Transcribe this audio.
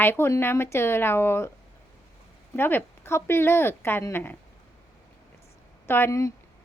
ายคนนะมาเจอเรา แล้วแบบเขาไปเลิกกันน่ะ ตอน